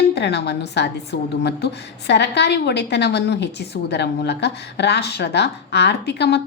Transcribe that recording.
ನಿಯಂತ್ರಣವನ್ನು ಸಾಧಿಸುವುದು ಮತ್ತು ಸರಕಾರಿ ಒಡೆತನವನ್ನು ಹೆಚ್ಚಿಸುವುದರ ಮೂಲಕ ರಾಷ್ಟ್ರದ ಆರ್ಥಿಕ ಮತ್ತು.